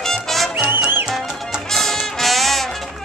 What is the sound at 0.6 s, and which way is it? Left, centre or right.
Music, right.